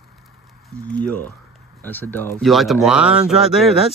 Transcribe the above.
Yeah, that's a dog. You like them lines right there?